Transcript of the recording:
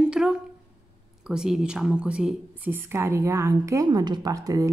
Così, diciamo così, si scarica anche maggior parte